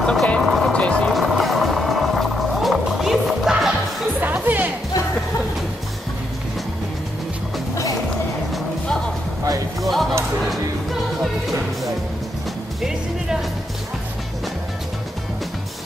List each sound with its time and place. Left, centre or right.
0.0 s vehicle: centre
0.4 s music: centre
0.7 s music: centre
1.1 s music: centre
4.2 s music: right
9.8 s music: centre